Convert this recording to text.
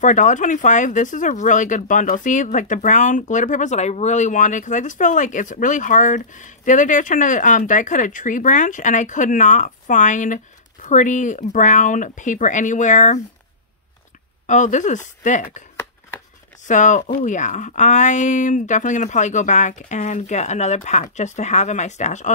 For $1.25, this is a really good bundle. See, like the brown glitter paper is what I really wanted because I just feel like it's really hard. The other day I was trying to die cut a tree branch and I could not find pretty brown paper anywhere. Oh, this is thick. So, oh yeah, I'm definitely going to probably go back and get another pack just to have in my stash. Oh,